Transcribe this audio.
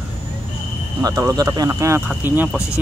Nggak terlalu lega, tapi enaknya kakinya posisinya.